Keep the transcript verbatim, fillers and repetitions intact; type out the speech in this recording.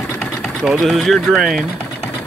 So this is your drain.